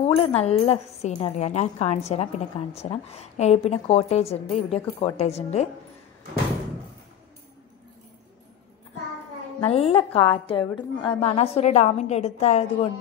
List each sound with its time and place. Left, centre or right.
0.0 s a woman's voice: left
9.6 s a woman's voice: left